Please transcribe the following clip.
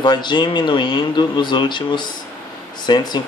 Vai diminuindo nos últimos 150.